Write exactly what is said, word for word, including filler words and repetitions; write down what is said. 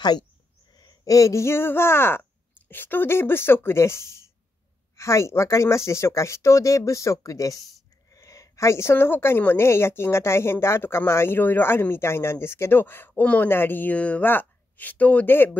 はい。えー、理由は、人手不足です。はい。わかりますでしょうか？人手不足です。はい。その他にもね、夜勤が大変だとか、まあ、いろいろあるみたいなんですけど、主な理由は、人手不